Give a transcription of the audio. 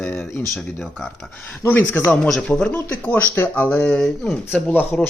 Інша відеокарта. Ну, він сказав, може повернути кошти, але, ну, це була хороша.